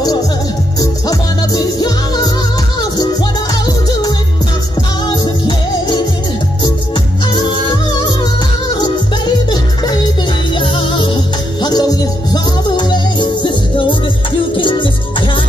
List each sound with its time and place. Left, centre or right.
0.7 s music: centre
8.7 s music: centre